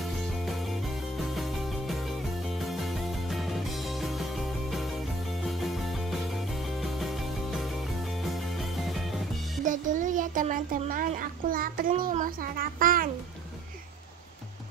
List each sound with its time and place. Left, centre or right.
0.5 s music: centre
9.7 s a child's voice: right